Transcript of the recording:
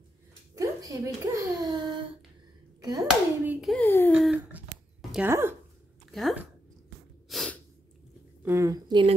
Go, baby, go. Go, baby, go. Go. Go. Yun.